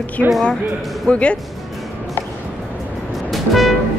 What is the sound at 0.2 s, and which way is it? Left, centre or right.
Speech, left.